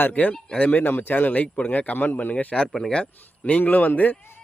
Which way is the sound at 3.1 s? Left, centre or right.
Left.